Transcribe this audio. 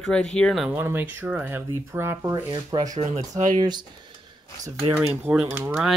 Right here, and I want to make sure I have the proper air pressure in the tires. It's very important when riding.